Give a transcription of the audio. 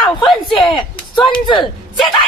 混血孙子，现在。